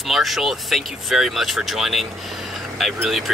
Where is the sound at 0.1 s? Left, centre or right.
Centre.